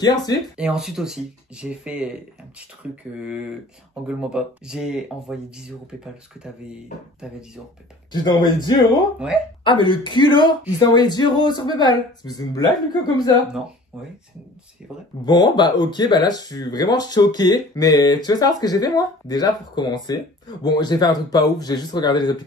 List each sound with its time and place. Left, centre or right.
0.0 s speech: centre
0.6 s speech: centre
8.1 s speech: centre
15.2 s speech: centre